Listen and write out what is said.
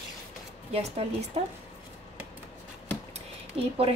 Ya está lista. Y por